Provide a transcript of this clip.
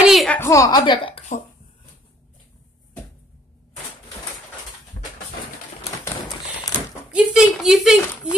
Hold on, I'll be right back. Hold on. You think.